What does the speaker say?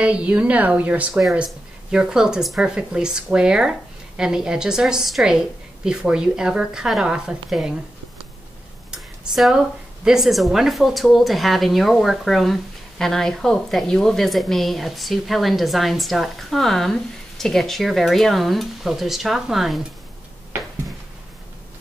You know your quilt is perfectly square and the edges are straight before you ever cut off a thing. So this is a wonderful tool to have in your workroom, and I hope that you will visit me at suepellindesigns.com to get your very own Quilter's Chalk Line.